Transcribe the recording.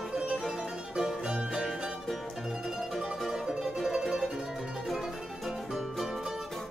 (no speech)